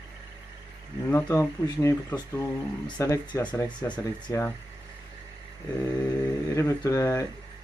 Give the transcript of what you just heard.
No to później po prostu selekcja, selekcja, selekcja. Ryby, które